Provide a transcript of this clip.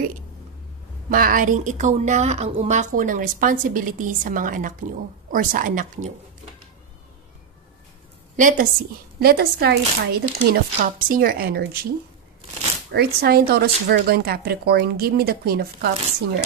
Maaaring ikaw na ang umako ng responsibility sa mga anak nyo or sa anak nyo. Let us see. Let us clarify the Queen of Cups in your energy. Earth sign, Taurus, Virgo, and Capricorn, give me the Queen of Cups in your